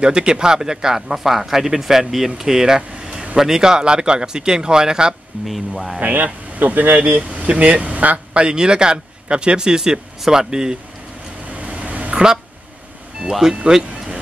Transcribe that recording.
เดี๋ยวจะเก็บภาพบรรยากาศมาฝากใครที่เป็นแฟน BNK นะ วันนี้ก็ลาไปก่อนกับซีเก้งทอยนะครับ Meanwhile. ไหนอะจบยังไงดี คลิปนี้อ่ะไปอย่างนี้แล้วกันกับเชฟ 40 สวัสดี ครับ อุ้ยอุ้ย